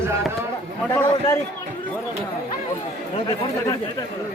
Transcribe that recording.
Jadhav.